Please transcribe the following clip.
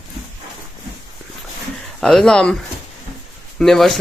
Але нам не важливо.